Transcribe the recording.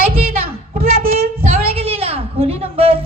माहिती आहे ना? कुठे राहते? सावळे गेलीला. खोली नंबर.